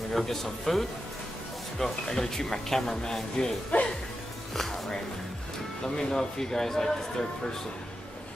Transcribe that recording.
Gonna go get some food. Let's go. I gotta treat my cameraman good. Alright. Let me know if you guys like this third person.